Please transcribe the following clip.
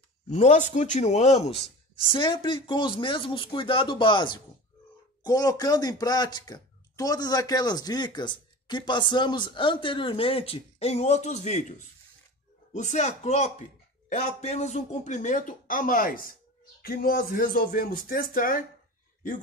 Nós continuamos sempre com os mesmos cuidados básicos, colocando em prática todas aquelas dicas que passamos anteriormente em outros vídeos. O Ceacrop é apenas um complemento a mais que nós resolvemos testar e